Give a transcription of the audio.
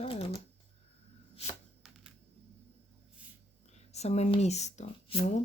Але саме місто, не.